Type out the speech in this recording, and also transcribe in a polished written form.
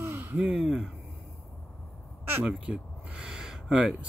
Yeah. Love you, kid. All right,